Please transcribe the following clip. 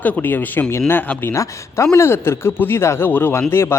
பார்க்கக்கூடிய விஷயம் என்ன அப்படின்னா, தமிழகத்திற்கு புதிதாக ஒரு வந்தே.